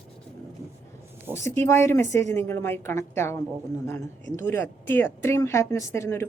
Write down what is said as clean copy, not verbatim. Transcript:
പോസിറ്റീവായൊരു message നിങ്ങളുമായി connect ആവാൻ പോകുന്നു എന്നാണ്. എന്തോ ഒരു അത്രയും ഹാപ്പിനെസ് തരുന്നൊരു.